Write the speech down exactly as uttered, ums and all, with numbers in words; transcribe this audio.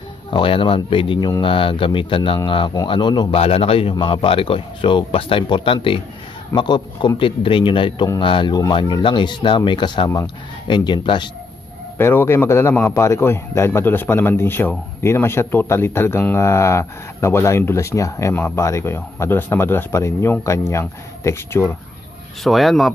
O kaya naman pwede nyong uh, gamitan ng uh, kung ano-ano, bahala na kayo mga pare ko. So basta importante, mako-complete drain nyo na itong uh, luma nyo langis na may kasamang engine flush. Pero huwag kayong mag-alala mga pare ko eh, dahil madulas pa naman din siya oh. Di naman siya totally talagang uh, nawala yung dulas niya. Ayan mga pare ko, oh. Madulas na madulas pa rin yung kanyang texture. So ayan mga